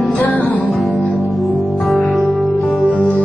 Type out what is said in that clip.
Down.